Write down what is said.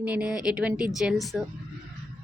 నేను ఎటువంటి జెల్స్.